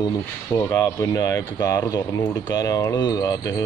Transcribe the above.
തോന്നും, ഓ പിന്നെ അയാൾക്ക് കാറ് തുറന്നു കൊടുക്കാൻ ആള്, അദ്ദേഹം.